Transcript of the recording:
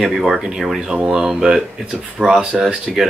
Can't be barking here when he's home alone, but it's a process to get